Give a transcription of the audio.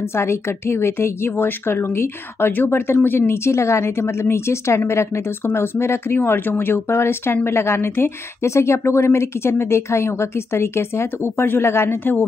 सारे इकट्ठे हुए थे, ये वॉश कर लूँगी। और जो बर्तन मुझे नीचे लगाने थे, मतलब नीचे स्टैंड में रखने थे, उसको मैं उसमें रख रही हूँ। और जो मुझे ऊपर वाले स्टैंड में लगाने थे, जैसे कि आप लोगों ने मेरे किचन में देखा ही होगा किस तरीके से है, तो ऊपर जो लगाने थे वो।